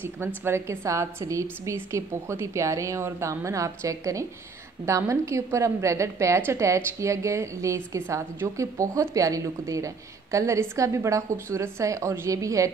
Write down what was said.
Sequence work के साथ। Sleeves भी इसके बहुत ही प्यारे हैं और दामन आप चेक करें, दामन के ऊपर embroidered patch attach किया गया लेस के साथ, जो कि बहुत प्यारी लुक दे रहा है। कलर इसका भी बड़ा खूबसूरत सा है और ये भी है।